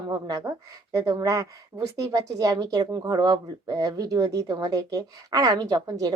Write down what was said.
সম্ভব না গো। তো তোমরা বুঝতেই পারছো যে আমি কীরকম ঘরোয়া ভিডিও দিই তোমাদেরকে। আর আমি যখন যেরকম।